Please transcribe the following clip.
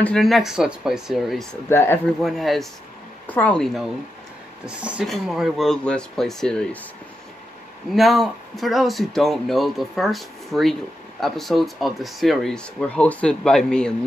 To the next Let's Play series that everyone has probably known, the Super Mario World Let's Play series. Now, for those who don't know, the first three episodes of the series were hosted by me and